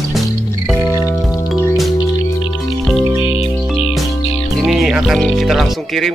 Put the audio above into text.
Ini akan kita langsung kirim.